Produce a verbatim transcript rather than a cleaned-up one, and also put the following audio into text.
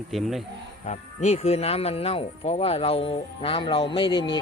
เต็มเลย ครับ นี่คือน้ำมันเน่า เพราะว่าเราน้ำเราไม่ได้มี